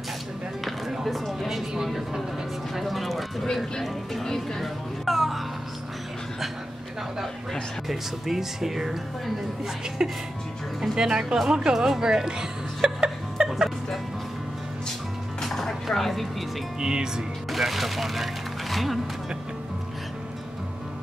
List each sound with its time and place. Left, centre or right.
0.7 s a sound: centre
1.9 s a woman's voice: centre
2.7 s music: centre
3.8 s speech: centre
7.9 s speech: centre
10.0 s speech: centre
11.7 s music: centre
15.4 s chopping: centre
16.8 s speech: centre
17.5 s speech: centre